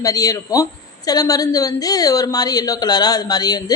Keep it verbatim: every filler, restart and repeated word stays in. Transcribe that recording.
மாதிரியே இருக்கும். சில மருந்து வந்து ஒரு மாதிரி எல்லோ கலராக அது மாதிரி வந்து.